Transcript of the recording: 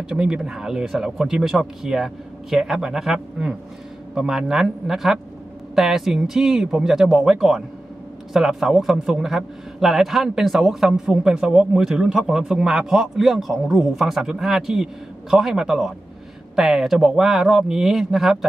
จะไม่มีปัญหาเลยสำหรับคนที่ไม่ชอบเคลียร์แอปนะครับ ประมาณนั้นนะครับ แต่สิ่งที่ผมอยากจะบอกไว้ก่อน สำหรับสาวกซัมซุงนะครับ หลายๆท่านเป็นสาวกซัมซุงเป็นสาวกมือถือรุ่นท็อปของซัมซุงมาเพราะเรื่องของรูหูฟัง 3.5 ที่เขาให้มาตลอด แต่จะบอกว่ารอบนี้นะครับ